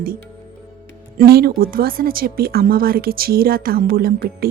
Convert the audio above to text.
నేను ఉద్వాసన చెప్పి అమ్మవారికి చీర తాంబూలం పెట్టి.